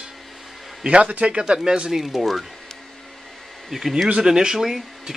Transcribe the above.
You have to take out that mezzanine board. You can use it initially to